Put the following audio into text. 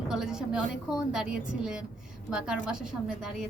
কলেজের সামনে অনেকক্ষণ দাঁড়িয়েছিলেন বা কারো বাসার সামনে দাঁড়িয়ে।